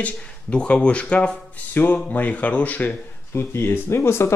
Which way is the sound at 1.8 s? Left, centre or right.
Left.